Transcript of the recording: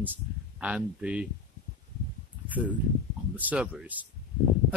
and the food on the serveries.